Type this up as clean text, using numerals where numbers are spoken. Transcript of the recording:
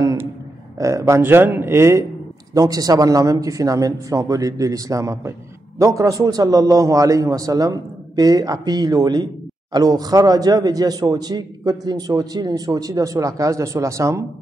bann zenn, e donk se sa bann la mem ki finn amenn flanbo de Lislam apre. Donk Rasoul sallallahu alayhi wa sallam pe apiy lor li. Alor, kharaja vedir sorti, kot li'nn sorti, li'nn sorti dan so lakaz, dan so lasam.